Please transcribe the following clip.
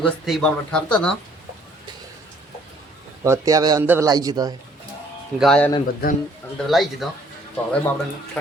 દિવસથી બાપડા ઠરતા હતા, તો અત્યારે અંદર લાવી દીધા ગાય અને બધાને અંદર લાવી દીધો. તો હવે આપણે.